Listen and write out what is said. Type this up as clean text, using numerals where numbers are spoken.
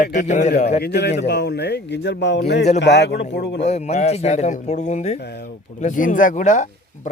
గట్టి గింజలు, గట్టి గింజలు అయితే గింజలు. బాగున్నాయి, గింజలు బాగున్నాయి, గింజలు కాయ కూడా బాగున్నాయి. పొడుగున్నాయి. మంచి గింజలు. పొడుగుంది. గింజ కూడా.